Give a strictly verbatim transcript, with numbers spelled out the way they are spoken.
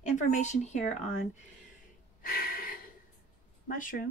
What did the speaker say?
Information here on mushrooms.